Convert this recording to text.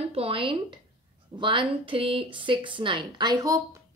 0.1369. I hope.